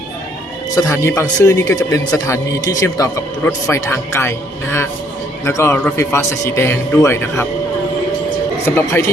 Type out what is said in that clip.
สถานีบางซื่อนี่ก็จะเป็นสถานีที่เชื่อมต่อกับรถไฟทางไกลนะฮะ แล้วก็รถไฟฟ้าสายสีแดงด้วยนะครับ สำหรับใครที่